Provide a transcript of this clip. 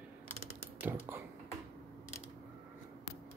Так.